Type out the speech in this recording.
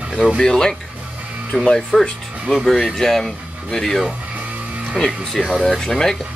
There will be a link to my first blueberry jam video, and you can see how to actually make it.